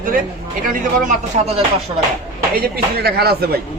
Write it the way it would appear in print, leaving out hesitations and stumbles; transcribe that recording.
এটা নিতে পারো মাত্র 7500 টাকা। এই যে পিছনে একটা খাট আছে ভাই।